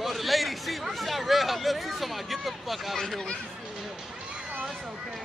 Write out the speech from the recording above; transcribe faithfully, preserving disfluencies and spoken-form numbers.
Bro, the lady, she, she I read her lips. She said, get the fuck out of here when she seen him. Oh, it's okay.